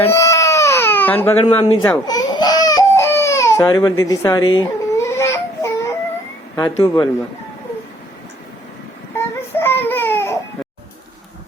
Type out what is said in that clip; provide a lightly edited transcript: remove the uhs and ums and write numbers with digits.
कान पकड, मग आम्ही जाऊ. सॉरी बोल दीदी, सॉरी. हा, तू बोल मग.